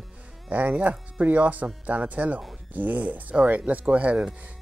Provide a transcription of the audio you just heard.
And yeah, it's pretty awesome. Donatello, yes. All right, let's go ahead and